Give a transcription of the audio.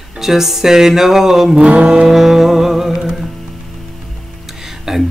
Just say no more.